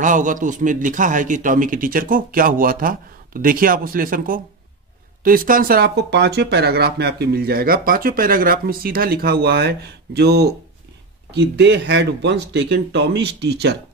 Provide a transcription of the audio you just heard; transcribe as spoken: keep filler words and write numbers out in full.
पढ़ा होगा तो उसमें लिखा है कि टॉमी के टीचर को क्या हुआ था। तो देखिए आप उस लेसन को। तो इसका आंसर आपको पांचवें पैराग्राफ में आपके मिल जाएगा। पांचवें पैराग्राफ में सीधा लिखा हुआ है जो कि they had once taken Tommy's teacher।